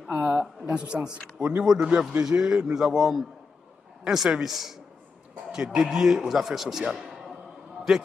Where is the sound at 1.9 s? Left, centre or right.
Right.